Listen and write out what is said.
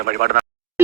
വഴിപാട്.